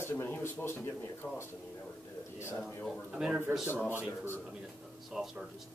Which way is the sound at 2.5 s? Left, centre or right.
Centre.